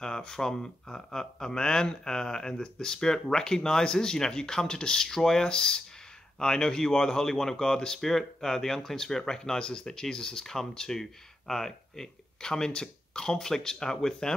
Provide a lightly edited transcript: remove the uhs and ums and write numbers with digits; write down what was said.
from a man, and the spirit recognizes, you know, have you come to destroy us? I know who you are, the Holy One of God. The spirit, the unclean spirit recognizes that Jesus has come to come into conflict with them.